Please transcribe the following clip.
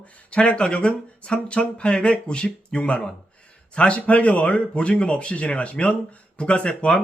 차량 가격은 3,896만원. 48개월 보증금 없이 진행하시면 부가세 포함